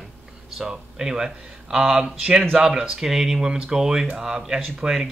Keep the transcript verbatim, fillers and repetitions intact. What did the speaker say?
So anyway, um, Shannon Szabados, Canadian women's goalie, uh, actually played.